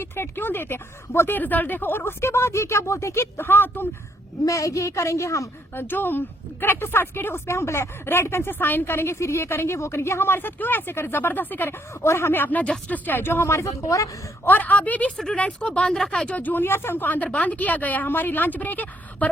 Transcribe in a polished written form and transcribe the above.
Threat क्यों देते हैं? बोलते हैं रिजल्ट देखो, और उसके बाद ये क्या बोलते हैं कि हाँ तुम मैं ये करेंगे, हम जो करेक्ट सर्टिफिकेट है उस पर हम रेड पेन से साइन करेंगे, फिर ये करेंगे, वो करेंगे। ये हमारे साथ क्यों ऐसे करें, जबरदस्ती करें? और हमें अपना जस्टिस चाहिए जो हमारे साथ हो रहा है। और अभी भी स्टूडेंट्स को बंद रखा है, जो जूनियर्स है उनको अंदर बंद किया गया है। हमारी लंच ब्रेक है पर।